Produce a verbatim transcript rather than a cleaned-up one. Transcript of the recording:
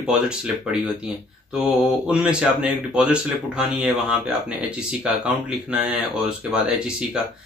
Deposit slip पड़ी होती हैं, तो उनमें से आपने एक डिपॉजिट स्लिप उठानी है। वहाँ पे आपने H E C का अकाउंट लिखना है और उसके बाद H E C का।